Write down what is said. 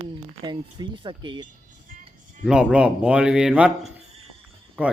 แห่งศรีสะเกษ รอบๆบริเวณวัด ก็